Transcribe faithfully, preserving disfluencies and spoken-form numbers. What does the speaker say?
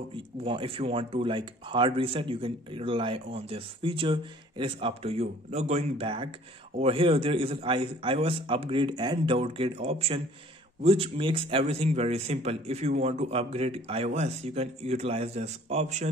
If you want to like hard reset, you can rely on this feature. It is up to you. Now going back over here, there is an iOS upgrade and downgrade option, which makes everything very simple. If you want to upgrade iOS, you can utilize this option.